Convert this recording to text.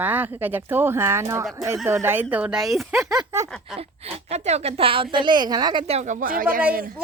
คือก็อยากโทรหาเนาะไอ้ตัวใดตัวใด เขาเจ้าก็ถามเอาแตะเลขหั่นละเขาเจ้าก็บ่เอาอย่างอื่น